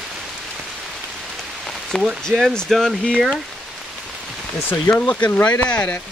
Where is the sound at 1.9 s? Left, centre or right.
Centre.